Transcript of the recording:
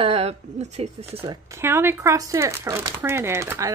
Let's see if this is a counted cross stitch or printed. I